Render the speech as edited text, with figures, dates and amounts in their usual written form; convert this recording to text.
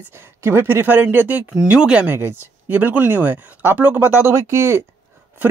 कि भाई free fire India तो एक न्यू गेम है गाइस, ये बिल्कुल न्यू है। आप लोग को बता दो भाई कि।